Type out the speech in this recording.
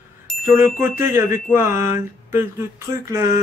Sur le côté, il y avait quoi? Un espèce de truc là.